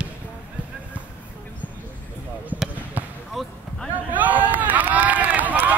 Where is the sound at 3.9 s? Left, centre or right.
Right.